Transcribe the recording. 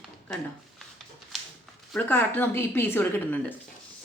കണ്ടോ, ഇവിടെ കറക്റ്റ് നമുക്ക് ഈ പീസ് ഇവിടെ കിട്ടുന്നുണ്ട്.